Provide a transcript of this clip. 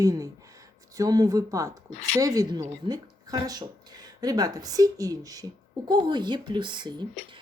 В цьому випадку це відновник. Хорошо. Ребята, всі інші, у кого є плюси,